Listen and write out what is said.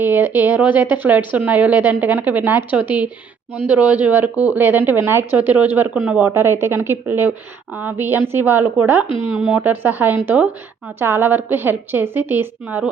ఏ రోజైతే ఫ్లడ్స్ ఉన్నాయో, లేదంటే కనుక వినాయక చవితి ముందు రోజు వరకు, లేదంటే వినాయక చవితి రోజు వరకు ఉన్న వాటర్ అయితే కనుక ఇప్పుడు లేవు. విఎంసి వాళ్ళు కూడా మోటార్ సహాయంతో చాలా వరకు హెల్ప్ చేసి తీస్తున్నారు.